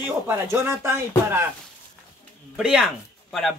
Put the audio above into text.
Hijos, para Jonathan y para Brian. Para